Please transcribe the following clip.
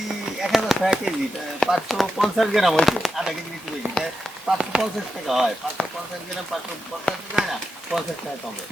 1000 টাকা কেজি, 550 গ্রাম হয়েছে, আধা কেজি একটু বেশি, তাই 550 টাকা হয়। 550 গ্রাম 550 টাকা না, 50 টাকা কমে।